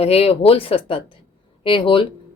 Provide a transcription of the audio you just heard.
हे होल्स असतात, हे होल.